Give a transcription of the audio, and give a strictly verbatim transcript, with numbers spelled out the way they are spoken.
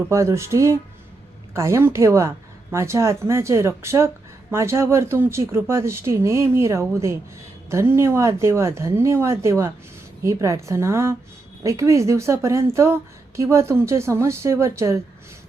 कृपादृष्टी कायम ठेवा. माझ्या आत्म्याचे रक्षक, माझ्यावर तुमची कृपादृष्टी नेहमी राहू दे. धन्यवाद देवा, धन्यवाद देवा. ही प्रार्थना एकवीस दिवसापर्यंत किंवा तुमच्या समस्येवर चर.